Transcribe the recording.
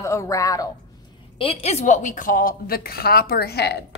A rattle. It is what we call the copperhead.